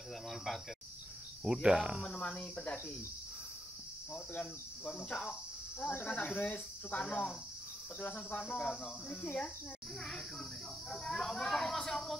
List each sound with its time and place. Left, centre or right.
1.4 s speech: centre
2.0 s speech: centre
4.8 s speech: centre
5.9 s speech: left
10.9 s speech: centre